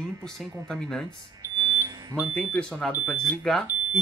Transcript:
Limpo, sem contaminantes. Mantém pressionado para desligar.